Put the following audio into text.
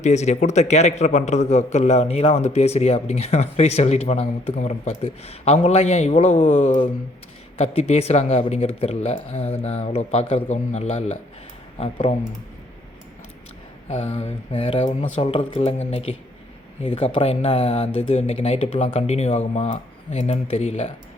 பேசுறியா, கொடுத்த கேரக்டரை பண்ணுறதுக்கு வக்கில்ல, நீலாம் வந்து பேசுறியா அப்படிங்கிற மாதிரி சொல்லிட்டு போனாங்க முத்துக்குமரன் பார்த்து. அவங்களாம் ஏன் இவ்வளோ கத்தி பேசுகிறாங்க அப்படிங்கிறது தெரில. அதை நான் அவ்வளோ பார்க்குறதுக்கு ஒன்றும் நல்லா இல்லை. அப்புறம் வேறு ஒன்றும் சொல்கிறதுக்கு இல்லைங்க இன்றைக்கி. இதுக்கப்புறம் என்ன அந்த இது இன்றைக்கி நைட்டு இப்படிலாம் கண்டினியூ ஆகுமா என்னன்னு தெரியல.